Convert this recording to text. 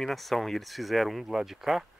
Iluminação. E eles fizeram um do lado de cá.